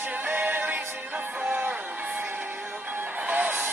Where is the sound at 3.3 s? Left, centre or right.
Right.